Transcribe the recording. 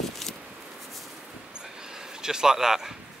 Just like that.